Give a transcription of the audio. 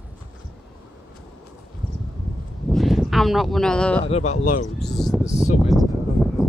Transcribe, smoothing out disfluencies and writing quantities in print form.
I'm not one of those. I don't know about loads, there's some, isn't there?